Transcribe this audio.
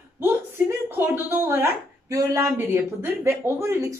Bu sinir kordonu olarak görülen bir yapıdır ve omurilik